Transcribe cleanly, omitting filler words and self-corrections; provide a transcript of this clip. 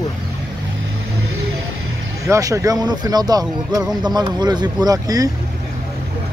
Já chegamos no final da rua. Agora vamos dar mais um rolezinho por aqui.